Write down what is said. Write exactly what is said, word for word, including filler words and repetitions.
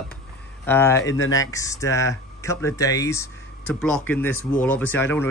Uh, in the next uh, couple of days to block in this wall. Obviously, I don't want to